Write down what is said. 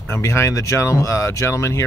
I'm behind the gentleman here.